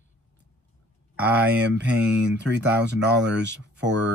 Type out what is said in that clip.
I am paying $3,000 for